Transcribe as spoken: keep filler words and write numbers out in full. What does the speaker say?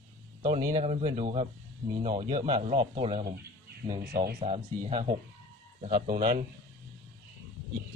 ต้นนี้นะครับเพื่อนๆดูครับ มีหน่อเยอะมากรอบต้นเลยครับผมหนึ่งสองสามสี่ห้าหก นะครับ ตรงนั้น อีก